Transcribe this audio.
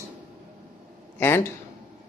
and